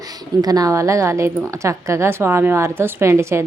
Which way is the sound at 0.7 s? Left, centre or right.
Right.